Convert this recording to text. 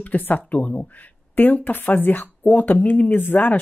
Júpiter e Saturno. Tenta fazer conta, minimizar as